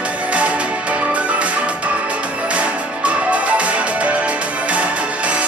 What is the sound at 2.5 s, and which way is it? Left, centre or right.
Music, right.